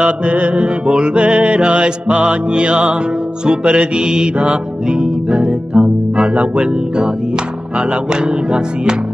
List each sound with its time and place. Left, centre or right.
0.0 s music: right
4.8 s speech: right
7.9 s music: right